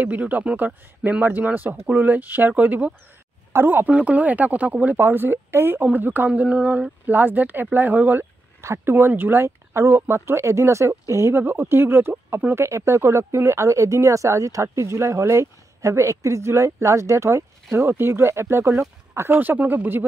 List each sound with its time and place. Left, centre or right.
0.0 s speech: right